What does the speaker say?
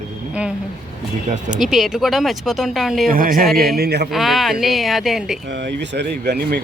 ఇది కాస్త ఈ పేర్లు కూడా మర్చిపోతుంటామండి ఒక్కొక్కసారి. అన్నీ జ్ఞాపకం అన్నీ అదే అండి. ఇవి సరే, ఇవన్నీ మీకు.